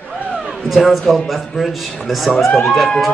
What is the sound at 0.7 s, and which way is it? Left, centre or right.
Music, centre.